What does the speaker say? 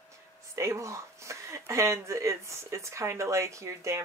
Stable. And it's kind of like you're damned.